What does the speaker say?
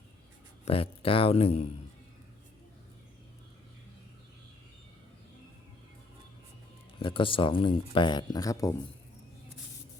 891 แล้วก็ 218 นะครับผม